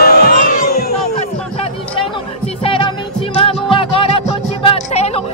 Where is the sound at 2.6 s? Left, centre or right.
Centre.